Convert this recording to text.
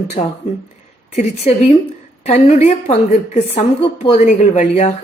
ஒன்றாகும். திருச்சபையும் தன்னுடைய பங்கிற்கு சமூக போதனைகள் வழியாக.